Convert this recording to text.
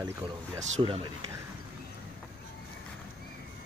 Cali, Colombia, Sudamérica.